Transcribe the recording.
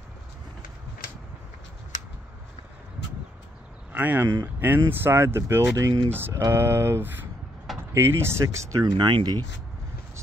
I am inside the buildings of 86 through 90. So